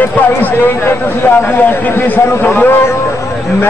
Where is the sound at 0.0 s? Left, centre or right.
Left.